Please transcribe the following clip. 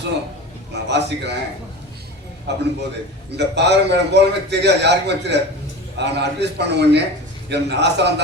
நான் வாசிக்கிறேன் அப்படின் போது இந்த பாறை மேடம் போலமே தெரியாது, யாருக்குமே தெரியாது. ஆனால் அட்வைஸ் பண்ண உடனே என் ஆசான்.